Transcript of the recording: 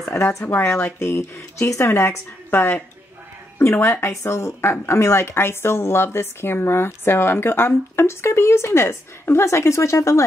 That's why I like the G7X, but you know what? I mean, like, I still love this camera. So I'm just gonna be using this. And plus I can switch out the lens.